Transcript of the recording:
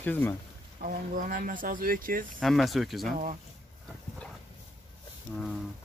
O'kizmi? Avon bularning hammasi hozir o'kiz. Hammasi o'kiz, ha? Ava. Ha.